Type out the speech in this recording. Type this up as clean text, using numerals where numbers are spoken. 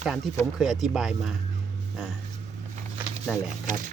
ตามที่ผมเคยอธิบายมา นั่นแหละครับ